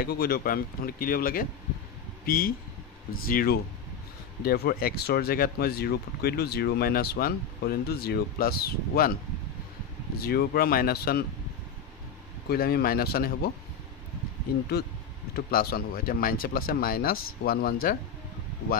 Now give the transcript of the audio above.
কৰি দিব পাৰোঁ। আমি প্ৰথমতে কি লিখিব লাগে? P zero. দেৰফ'ৰ এক্সৰ জেগাত মই জিৰ' পুট কৰি দিলোঁ, 0 minus 1 whole into 0 plus 1। জিৰ'ৰ পৰা মাইনাছ ওৱান কৰিলে আমি মাইনাছ ওৱানে হ'ব, ইনটু এইটো প্লাছ ওৱান হ'ব। এতিয়া মাইনাছে প্লাছে minus, one one জাৰ ওৱান।